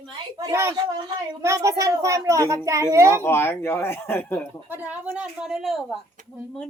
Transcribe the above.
มาประชันความหล่อกับจ่า ดึง เอ็ม หัวคออย่างเดียวเลย ปัญหาเมื่อนั้นมาได้เลิกอ่ะเหมือน